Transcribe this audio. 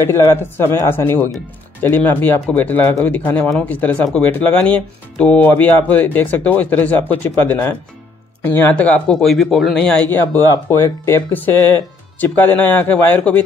Battery लगाते समय आसानी होगी। चलिए मैं अभी आपको बैटरी लगा कर भी दिखाने वाला हूँ किस तरह से आपको बैटरी लगानी है। तो अभी आप देख सकते हो इस तरह से आपको चिपका देना है। यहाँ तक आपको कोई भी प्रॉब्लम नहीं आएगी। अब आपको एक टेप से चिपका देना है यहाँ के वायर को भी।